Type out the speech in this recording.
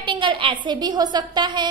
Rectangle ऐसे भी हो सकता है।